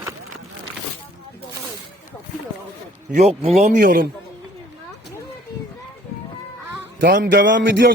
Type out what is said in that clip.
Yok, bulamıyorum. Tamam, devam ediyoruz.